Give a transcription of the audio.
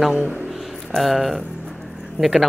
នៅក្នុង